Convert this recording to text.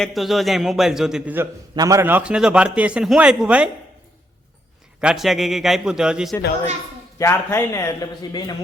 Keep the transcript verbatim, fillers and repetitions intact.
એક તો જો જ્યાં મોબાઈલ જોતી હતી, જો ના મારા નક્ષને જો ભારતીય છે ને શું આપ્યું ભાઈ? ગાંઠિયા કઈ કંઈક આપ્યું તો હજી છે ને હવે ચાર થાય ને એટલે પછી બેને.